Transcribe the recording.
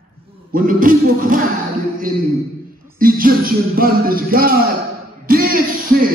When the people cried in Egyptian bondage, God did send.